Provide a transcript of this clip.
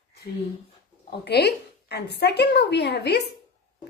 3. Okay, and the second one we have is